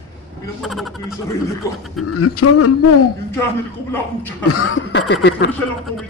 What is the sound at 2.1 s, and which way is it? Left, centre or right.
Speech, left.